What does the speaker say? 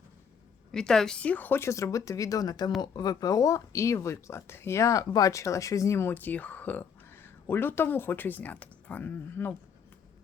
Вітаю всіх! Хочу зробити відео на тему ВПО і виплат. Я бачила, що знімуть їх у лютому, хочу зняти. Ну,